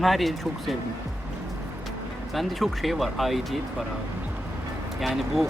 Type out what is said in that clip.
Her yeri çok sevdim. Bende çok şey var, aidiyet var abi. Yani bu